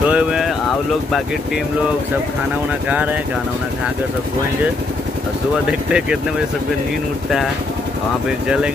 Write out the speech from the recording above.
सोए हुए हैं और लोग बाकी टीम लोग सब खाना वाना खा रहे हैं। खाना वाना खा कर सब सोएंगे और सुबह देखते हैं कितने बजे सबके नींद उठता है। वहाँ पे चलेंगे।